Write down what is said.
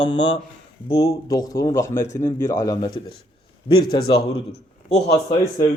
Ama bu doktorun rahmetinin bir alametidir. Bir tezahürüdür. O hastayı.